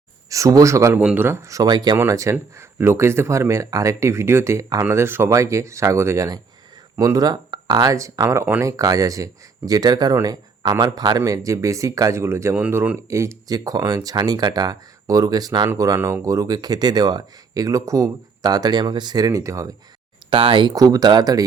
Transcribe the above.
শুভ সকাল বন্ধুরা, সবাই কেমন আছেন? লোকেশ দে ফার্মের আরেকটি ভিডিওতে আপনাদের সবাইকে স্বাগত জানাই। বন্ধুরা, আজ আমার অনেক কাজ আছে, যেটার কারণে আমার ফার্মের যে বেসিক কাজগুলো, যেমন ধরুন এই যে ছানি কাটা, গরুকে স্নান করানো, গরুকে খেতে দেওয়া, এগুলো খুব তাড়াতাড়ি আমাকে সেরে নিতে হবে। তাই খুব তাড়াতাড়ি।